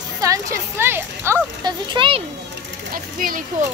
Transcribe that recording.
Sanchez Sleigh. Oh, there's a train. That's really cool.